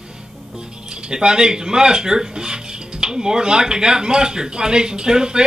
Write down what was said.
If I need some mustard, we more than likely got mustard. If I need some tuna fish,